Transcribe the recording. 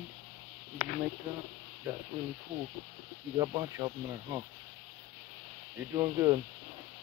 Did you make that? That's really cool. You got a bunch of them there, huh? You're doing good.